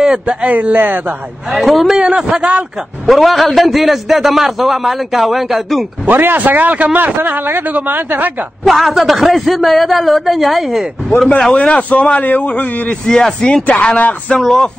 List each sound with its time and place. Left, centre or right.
0.0 s speech: centre
0.5 s a man's voice: right
1.5 s a man's voice: centre
2.0 s a man's voice: centre
3.1 s a man's voice: centre
6.0 s a man's voice: right
7.2 s a man's voice: right
8.6 s a man's voice: centre
11.1 s a man's voice: left
13.1 s speech: centre
13.7 s speech: left
14.4 s speech: centre